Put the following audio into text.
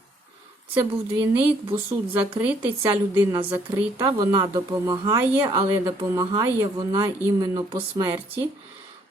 Це був двійник, бо суд закритий, ця людина закрита, вона допомагає, але допомагає вона именно по смерті.